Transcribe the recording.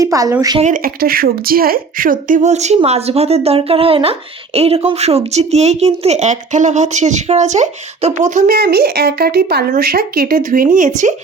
পালং শাকের একটা সবজি হয়, সত্যি বলছি মাছ ভাতের দরকার হয় না, এইরকম সবজি দিয়েই কিন্তু এক থালা ভাত শেষ করা যায়। তো প্রথমে আমি এক আটি পালং শাক কেটে ধুয়ে নিয়েছি।